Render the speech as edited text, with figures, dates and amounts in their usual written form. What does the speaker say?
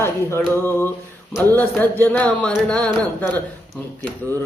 ಆಗಿಹಳು. Mallya ಸರ್ಜನ ಮರಣಾನಂತರ Kittur.